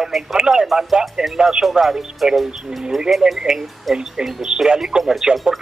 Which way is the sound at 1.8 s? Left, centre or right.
Centre.